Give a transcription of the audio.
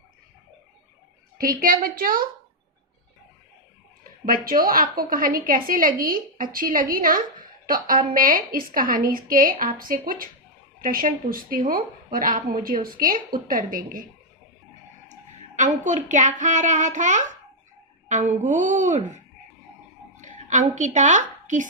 ठीक है बच्चों? बच्चों, आपको कहानी कैसे लगी? अच्छी लगी ना? तो अब मैं इस कहानी के आपसे कुछ प्रश्न पूछती हूँ और आप मुझे उसके उत्तर देंगे। अंकुर क्या खा रहा था? अंगूर। अंकिता किस